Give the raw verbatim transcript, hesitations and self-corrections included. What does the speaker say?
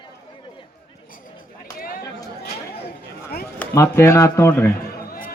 ಮತ್ತೇನಾತ್ ನೋಡ್ರಿ.